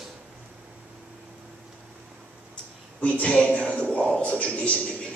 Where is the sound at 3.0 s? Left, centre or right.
Left.